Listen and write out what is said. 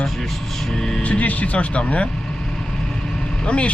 30. 30 coś tam, nie? No.